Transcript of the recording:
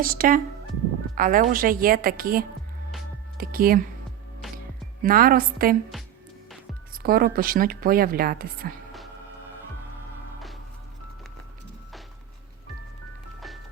Ще, але вже є такі нарости, скоро почнуть появлятися.